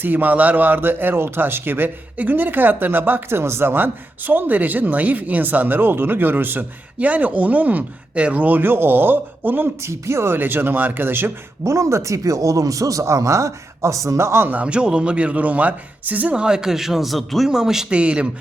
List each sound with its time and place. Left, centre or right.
0.0 s a man's voice: right
9.8 s speech: right
10.3 s a man's voice: right
11.6 s a man's voice: right
14.5 s speech: right
16.3 s a man's voice: centre
17.9 s speech: centre